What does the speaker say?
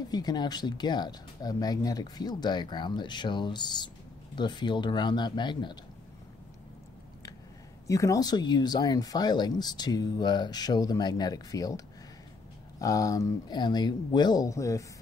If you can actually get a magnetic field diagram that shows the field around that magnet. You can also use iron filings to show the magnetic field, and they will, if